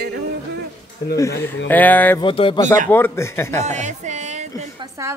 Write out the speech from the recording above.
Foto de pasaporte. No, ese es del pasado.